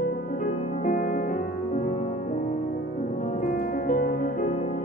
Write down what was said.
(no speech)